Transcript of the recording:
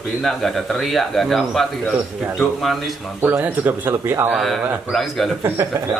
Enak, nggak ada teriak, nggak ada apa, tinggal duduk manis nonton. Pulangnya juga bisa lebih awal ya, Pak. Pulangnya juga lebih.